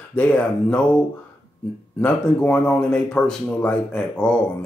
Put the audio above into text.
They have nothing going on in their personal life at all,